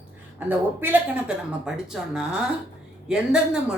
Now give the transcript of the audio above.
அந்த ஒப்பிலக்கணத்தை நம்ம படித்தோன்னா எந்தெந்த